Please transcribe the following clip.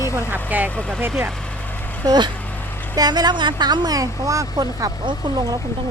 คนขับแกคนประเภทที่แบบ คือ แกไม่รับงานซ้ำไงเพราะว่าคนขับเออคุณลงแล้วคุณต้อง